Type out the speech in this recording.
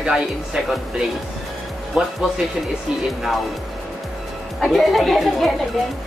Guy in second place. What position is he in now? Again, again, again, again.